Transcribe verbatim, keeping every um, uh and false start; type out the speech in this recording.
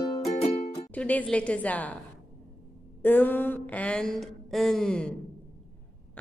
Today's letters are Um and N.